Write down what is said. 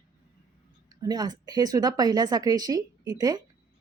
आणि हे सुद्धा पहिल्या साखळीशी इथे.